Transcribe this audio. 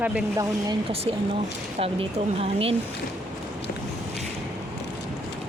Grabe ang dahon ngayon kasi ano, tawag dito, mahangin.